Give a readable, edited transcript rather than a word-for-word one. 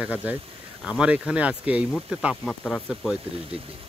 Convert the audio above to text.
থাকা যায়। আমার এখানে আজকে এই মুহূর্তে তাপমাত্রা আছে 35 ডিগ্রি।